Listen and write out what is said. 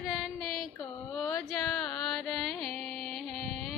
को जा रहे हैं।